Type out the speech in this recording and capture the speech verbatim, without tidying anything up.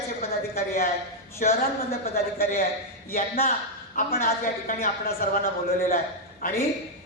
पदाधिकारी आहेत, शहरांमधले पदाधिकारी आहेत, यांना आपण आज या ठिकाणी आपणा सर्वांना बोलवलेलं आहे. आणि.